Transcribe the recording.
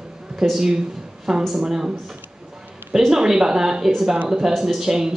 because you've found someone else. But it's not really about that, it's about the person has changed.